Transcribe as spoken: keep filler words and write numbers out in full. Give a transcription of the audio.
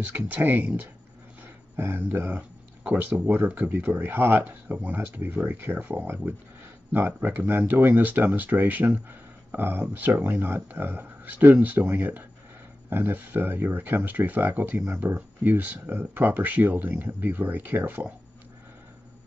Is contained, and uh, of course the water could be very hot, so one has to be very careful. I would not recommend doing this demonstration, um, certainly not uh, students doing it. And if uh, you're a chemistry faculty member, use uh, proper shielding and be very careful.